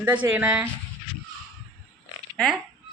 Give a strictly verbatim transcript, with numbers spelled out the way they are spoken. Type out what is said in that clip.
എന്താ ചെയ്യണേ? ഏ?